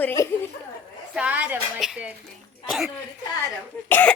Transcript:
ചാരം മറ്റേ. ചാരം.